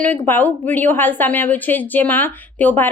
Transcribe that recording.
એક ભાવુક વિડીયો હાલ સામે આવ્યો છે, જેમાં તેઓ ભારત.